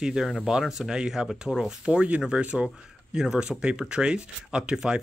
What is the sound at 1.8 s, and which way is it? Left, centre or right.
Speech, right.